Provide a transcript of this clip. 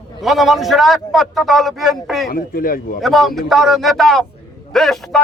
গণমানুষের একমাত্র দল বিএনপি এবং তার নেতা দেশ।